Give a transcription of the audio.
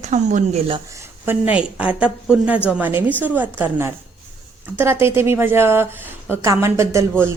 थांबून गेलं. पण नाही, आता पुन्हा जोमाने मी सुरुवात करणार. तर आता इथे मी माझ्या कामांबद्दल बोलते.